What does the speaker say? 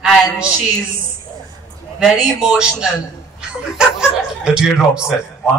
And she's very emotional. The teardrop said.